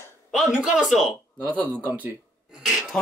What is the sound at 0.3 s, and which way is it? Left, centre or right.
Speech, centre.